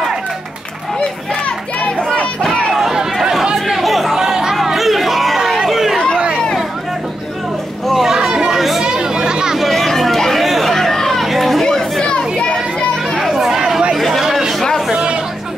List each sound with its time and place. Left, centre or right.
0.9 s a sound: left
2.0 s a sound: centre
3.2 s chatter: centre
4.2 s chatter: centre
4.7 s crowd: centre
7.8 s a sound: centre
8.3 s chatter: centre
8.5 s chatter: centre
8.8 s chatter: centre
9.6 s chatter: centre
11.6 s chatter: centre
13.2 s chatter: centre
13.9 s a sound: centre